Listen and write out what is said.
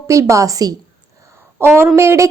ഭാസി. ഓർമ്മയുടെ